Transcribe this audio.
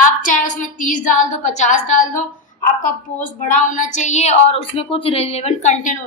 आप चाहे उसमें 30 डाल दो, 50 डाल दो, आपका पोस्ट बड़ा होना चाहिए और उसमें कुछ रिलेवेंट कंटेंट।